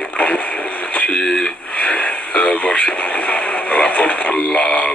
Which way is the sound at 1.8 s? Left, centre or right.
Left.